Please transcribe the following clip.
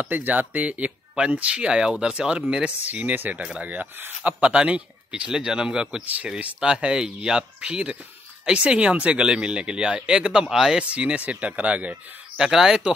जाते जाते एक पंछी आया उधर से और मेरे सीने से टकरा गया। अब पता नहीं पिछले जन्म का कुछ रिश्ता है या फिर ऐसे ही हमसे गले मिलने के लिए आए। एकदम आए, सीने से टकरा गए, टकराए तो।